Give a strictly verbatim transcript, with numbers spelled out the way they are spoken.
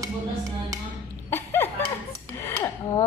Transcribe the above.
Butas na na. Oh.